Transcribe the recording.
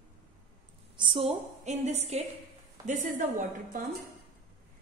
So in this kit, this is the water pump.